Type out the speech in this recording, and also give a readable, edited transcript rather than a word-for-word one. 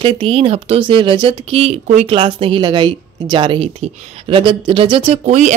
पिछले 3 हफ्तों से रजत की कोई क्लास नहीं लगाई जा रही थी। रजत से कोई।